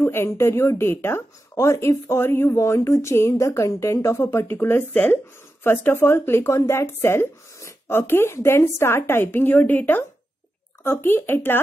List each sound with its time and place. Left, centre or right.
0.0 s speech: left